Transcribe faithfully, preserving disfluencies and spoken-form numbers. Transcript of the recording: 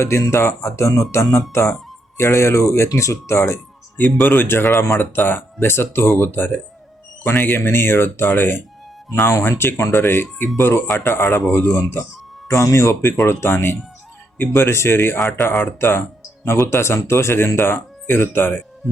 ದಿಂದ ಅದನ್ನು ತನ್ನತ್ತ ಎಳೆಯಲು ಯತ್ನಿಸುತ್ತಾಳೆ. ಇಬ್ಬರೂ ಜಗಳ ಮಾಡ್ತಾ ಬೇಸತ್ತು ಹೋಗುತ್ತಾರೆ. ಕೊನೆಗೆ ಮಿನಿ ಹೇಳುತ್ತಾಳೆ, ನಾವು ಹಂಚಿಕೊಂಡರೆ ಇಬ್ಬರೂ ಆಟ ಆಡಬಹುದು ಅಂತ. ಟಾಮಿ ಒಪ್ಪಿಕೊಳ್ಳುತ್ತಾನೆ. ಇಬ್ಬರು ಸೇರಿ ಆಟ ಆಡ್ತಾ ನಗುತ್ತಾ ಸಂತೋಷದಿಂದ ಇರುತ್ತಾರೆ.